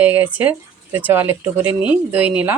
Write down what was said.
গেছে। তো চল একটু করে নিই, দই নিলাম।